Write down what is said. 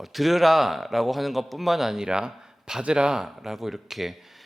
들으라라고 하는 것뿐만 아니라 받으라라고 이렇게